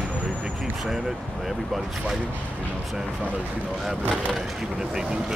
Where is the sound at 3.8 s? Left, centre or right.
Centre.